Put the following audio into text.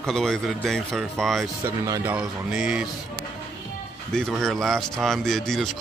Colorways of the Dame Certified, $79 on these. These were here last time, the Adidas.